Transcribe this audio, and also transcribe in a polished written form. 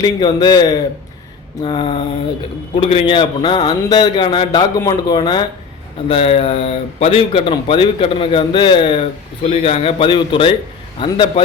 பில்டிங்க்கு வந்து கொடுக்குறீங்க அப்படின்னா அந்த இதுக்கான டாக்குமெண்ட்டுக்கான அந்த பதிவு கட்டணத்துக்கு வந்து சொல்லியிருக்காங்க பதிவுத்துறை. அந்த.